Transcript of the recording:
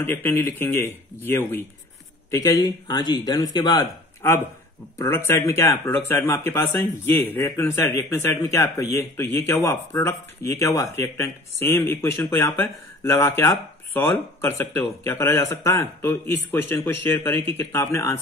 Reactant ही लिखेंगे, ये हो गई, ठीक है जी, हाँ जी। Then उसके बाद अब प्रोडक्ट साइड में क्या है, प्रोडक्ट साइड में आपके पास है ये reactant side, reactant side में क्या है आपका ये, तो ये क्या हुआ प्रोडक्ट, ये क्या हुआ reactant. Same equation को यहाँ पर लगा के आप सॉल्व कर सकते हो, क्या करा जा सकता है। तो इस क्वेश्चन को शेयर करें कि कितना आपने आंसर।